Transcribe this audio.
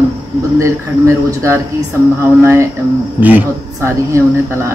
बुंदेलखंड में रोजगार की संभावनाएं बहुत सारी हैं, उन्हें।